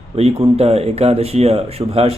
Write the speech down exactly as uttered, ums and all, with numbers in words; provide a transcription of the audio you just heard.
ವೈಕುಂಠ ಏಕಾದಶಿಯ ಶುಭಾಶಯ.